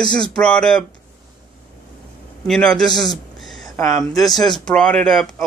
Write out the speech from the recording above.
This has brought up, you know, this has brought it up a